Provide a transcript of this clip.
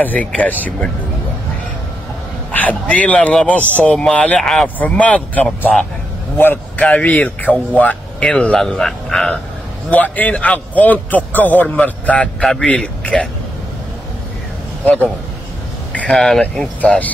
Arrinkaasi ma dhowa. Haddii la rabo Soomaali caafimaad qabtaa, war qabiilka waa in la nacaa, waa in aqoontu ka hormartaa qabiilka. Qodobkaana intaas.